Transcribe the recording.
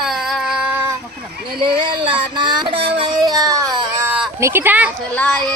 నిలువెల్ల నాడవయ్యా. నిఖిత. అసలా.